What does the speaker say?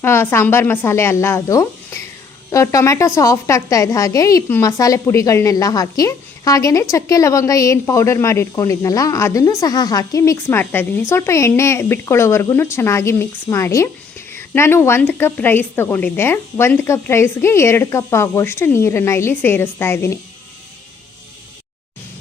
ಸಾಂಬಾರು ಮಸಾಲೆ ಅಲ್ಲ ಅದು. ಟೊಮೆಟೊ ಸಾಫ್ಟ್ ಆಗ್ತಾ ಇದ್ದ ಹಾಗೆ ಈ ಮಸಾಲೆ ಪುಡಿಗಳನ್ನೆಲ್ಲ ಹಾಕಿ, ಹಾಗೆಯೇ ಚಕ್ಕೆ ಲವಂಗ ಏನು ಪೌಡರ್ ಮಾಡಿ ಇಟ್ಕೊಂಡಿದ್ನಲ್ಲ, ಅದನ್ನು ಸಹ ಹಾಕಿ ಮಿಕ್ಸ್ ಮಾಡ್ತಾಯಿದ್ದೀನಿ. ಸ್ವಲ್ಪ ಎಣ್ಣೆ ಬಿಟ್ಕೊಳ್ಳೋವರೆಗೂ ಚೆನ್ನಾಗಿ ಮಿಕ್ಸ್ ಮಾಡಿ. ನಾನು 1 ಕಪ್ ರೈಸ್ ತೊಗೊಂಡಿದ್ದೆ. 1 ಕಪ್ ರೈಸ್ಗೆ 2 ಕಪ್ ಆಗುವಷ್ಟು ನೀರನ್ನು ಇಲ್ಲಿ ಸೇರಿಸ್ತಾ ಇದ್ದೀನಿ.